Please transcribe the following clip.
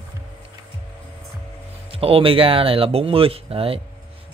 Omega này là 40 đấy.